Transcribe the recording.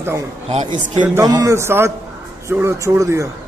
हाँ, इस खेल में दम ने साथ छोड़ दिया।